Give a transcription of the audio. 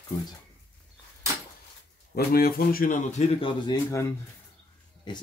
Gut. Was man hier vorne schön an der Telekarte sehen kann, es